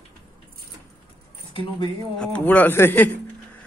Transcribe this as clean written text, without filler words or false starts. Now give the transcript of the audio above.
Es que no veo. Apúrale.